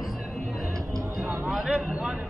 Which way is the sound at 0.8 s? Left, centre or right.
Right.